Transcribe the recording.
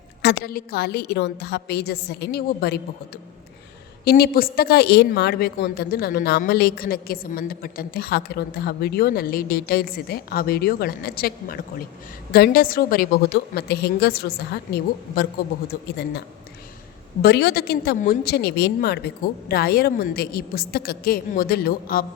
ಅದರಲ್ಲಿ ಖಾಲಿ ಇರುವಂತಹ ಪೇಜಸ್ಸಲ್ಲಿ ನೀವು ಬರಿಬಹುದು. ಇನ್ನು ಈ ಪುಸ್ತಕ ಏನು ಮಾಡಬೇಕು ಅಂತಂದು ನಾನು ನಾಮಲೇಖನಕ್ಕೆ ಸಂಬಂಧಪಟ್ಟಂತೆ ಹಾಕಿರುವಂತಹ ವಿಡಿಯೋನಲ್ಲಿ ಡೀಟೇಲ್ಸ್ ಇದೆ, ಆ ವಿಡಿಯೋಗಳನ್ನು ಚೆಕ್ ಮಾಡ್ಕೊಳ್ಳಿ. ಗಂಡಸರು ಬರಿಬಹುದು ಮತ್ತು ಹೆಂಗಸರು ಸಹ ನೀವು ಬರ್ಕೋಬಹುದು. ಇದನ್ನು ಬರೆಯೋದಕ್ಕಿಂತ ಮುಂಚೆ ನೀವೇನು ಮಾಡಬೇಕು, ರಾಯರ ಮುಂದೆ ಈ ಪುಸ್ತಕಕ್ಕೆ ಮೊದಲು ಆ